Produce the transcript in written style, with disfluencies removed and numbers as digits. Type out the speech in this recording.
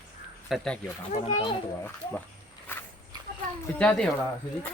സെറ്റാക്കി വെക്കാം. അപ്പോൾ നമുക്ക് അങ്ങോട്ട് പോകാം. വാ. പിച്ചാത്തി എവിടാ സുജി?